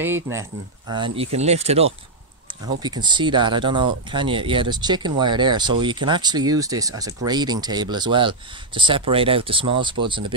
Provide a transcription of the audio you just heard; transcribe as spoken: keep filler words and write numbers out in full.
Shade netting, and you can lift it up. I hope you can see that. I don't know, can you? Yeah, there's chicken wire there, so you can actually use this as a grading table as well to separate out the small spuds and the big.